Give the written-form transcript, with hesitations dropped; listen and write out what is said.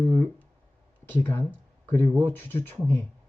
기간 그리고 주주총회.